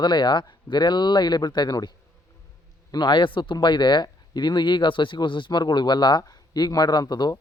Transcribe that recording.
ಮೊದಲೆಯ ಗರೆಲ್ಲ ಇಳೆ ಬೀಳ್ತಾ ಇದೆ ನೋಡಿ. ಇನ್ನು ಆಯಸ್ಸು ತುಂಬ ಇದೆ. ಇದಿನ್ನು ಈಗ ಸಸಿಮರಗಳು ಇವೆಲ್ಲ ಈಗ ಮಾಡಿರೋಂಥದ್ದು.